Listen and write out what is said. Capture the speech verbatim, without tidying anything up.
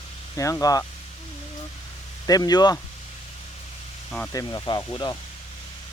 ยังก็ เต็มอยู่ อ๋อเต็มกับฝ่าคุดเอา